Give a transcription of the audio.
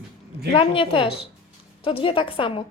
Dla mnie też. To dwie tak samo.